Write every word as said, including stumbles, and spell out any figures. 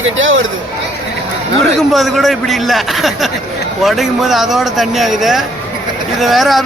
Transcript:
கட்டியா வருது. உருக்கும் போது கூட இப்படி இல்லை, உடைக்கும் போது அதோட தண்ணி ஆகுது. இது வேற.